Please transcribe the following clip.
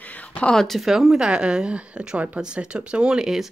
Hard to film without a tripod set up. So all it is